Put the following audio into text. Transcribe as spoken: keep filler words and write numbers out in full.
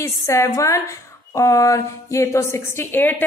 Seven और ये तो सिक्सटी एट।